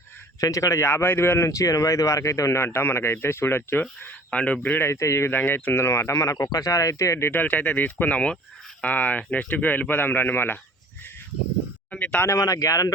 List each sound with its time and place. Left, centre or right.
0.3 s speech: left
1.5 s speech: left
4.3 s speech: centre
4.8 s speech: left
5.4 s speech: left
5.8 s speech: left
7.3 s speech: left
11.9 s a sound: centre
12.3 s speech: left